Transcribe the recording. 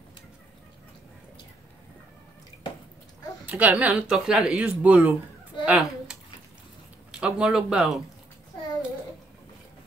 Okay, me I no talk say I dey use bowl o. Ah, ọgbọ́n ló gbà o.